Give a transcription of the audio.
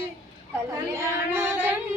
ಕಲ್ಯಾಣ.